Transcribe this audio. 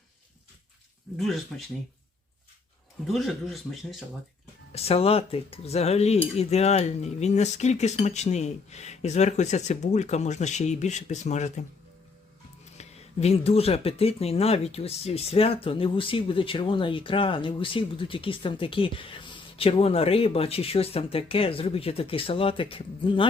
Дуже смачний. Дуже-дуже смачний салатик. Салатик взагалі ідеальний, він наскільки смачний. І зверху ця цибулька, можна ще її більше підсмажити. Він дуже апетитний, навіть ось свято, не в усіх буде червона ікра, не в усіх будуть якісь там такі червона риба чи щось там таке. Зробіть отакий салатик.